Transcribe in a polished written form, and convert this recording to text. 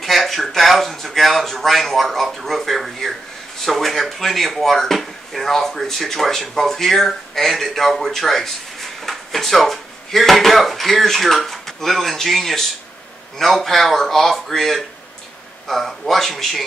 Capture thousands of gallons of rainwater off the roof every year. So we'd have plenty of water in an off-grid situation, both here and at Dogwood Trace. And so here you go. Here's your little ingenious no power off-grid washing machine.